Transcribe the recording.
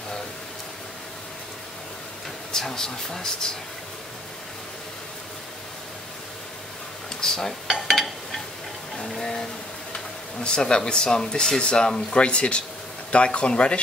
Taosai first, like so, and then I'm going to serve that with some, this is grated daikon radish.